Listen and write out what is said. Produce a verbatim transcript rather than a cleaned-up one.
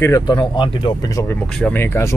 Kirjoittanut antidoping-sopimuksia mihinkään.